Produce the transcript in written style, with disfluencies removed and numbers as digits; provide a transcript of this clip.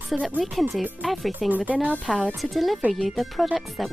So that we can do everything within our power to deliver you the products that